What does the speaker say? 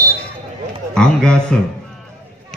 Angga serve.